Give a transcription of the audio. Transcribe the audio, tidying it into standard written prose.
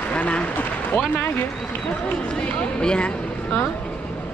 Anna. Ủa Anna kìa. Ủa vậy hả? Ờ.